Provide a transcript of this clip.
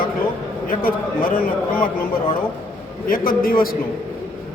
દાખલો એક જ મરણનો ક્રમાંક નંબરવાળો એક જ દિવસનો.